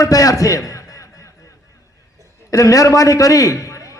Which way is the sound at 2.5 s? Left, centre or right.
Left.